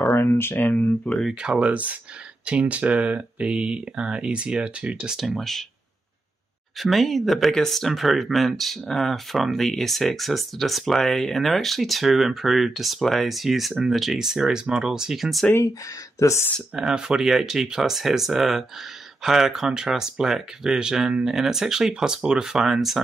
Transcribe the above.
Orange and blue colors tend to be easier to distinguish. For me, the biggest improvement from the SX is the display, and there are actually two improved displays used in the G series models. You can see this 48G Plus has a higher contrast black version, and it's actually possible to find some